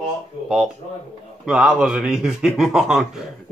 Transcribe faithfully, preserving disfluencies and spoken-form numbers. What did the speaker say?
Pop. Well, that was an easy one.